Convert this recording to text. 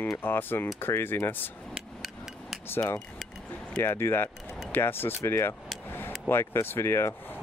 Awesome craziness. So yeah, do that. Gas this video. Like this video.